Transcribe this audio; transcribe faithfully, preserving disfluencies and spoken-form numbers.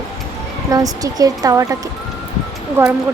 ননস্টিকের তাওয়াটাকে গরম।